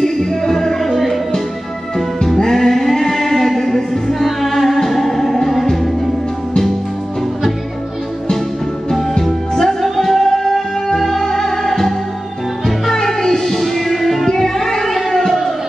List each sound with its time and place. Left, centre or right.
0.0 s music: centre
2.2 s music: centre
9.2 s music: centre
12.9 s music: centre
15.0 s a sound: centre